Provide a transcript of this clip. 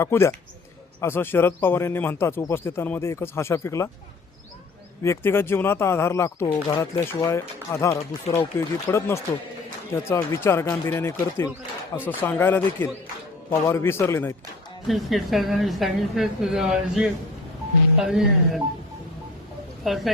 टाकू द्या, असं शरद पवार यांनी म्हणताच उपस्थितांमध्ये एकच हशा पिकला. व्यक्तिगत जीवनात आधार लागतो, घरातल्याशिवाय आधार दुसरा उपयोगी पडत नसतो, त्याचा विचार गांभीर्याने करतील असं सांगायला देखील पवार विसरले नाहीत. येताना मी सांगितलं, तुझा वाढदिवस अभिनंदन. आता.